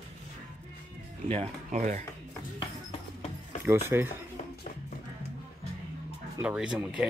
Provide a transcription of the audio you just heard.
Yeah, over there. Ghostface. The reason we came.